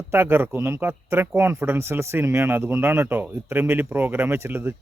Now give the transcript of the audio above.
തകർക്കും. നമുക്ക് അത്രയും കോൺഫിഡൻസ് ഉള്ള സിനിമയാണ്. അതുകൊണ്ടാണ് കേട്ടോ ഇത്രയും വലിയ പ്രോഗ്രാം വെച്ചിട്ടുള്ളത്.